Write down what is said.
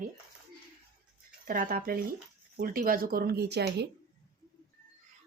तर आता आपल्याला ही उलटी बाजू करून घ्यायची आहे.